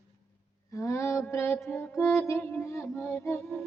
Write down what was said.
నా బ్రతుకు దినముల.